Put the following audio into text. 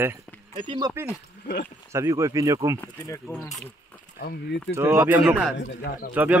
Happy Mopin. सभी को happy Nyokum. तो अभी हम लोग।